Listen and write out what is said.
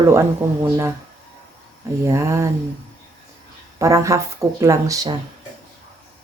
Kuluan ko muna. Ayan. Parang half cook lang siya.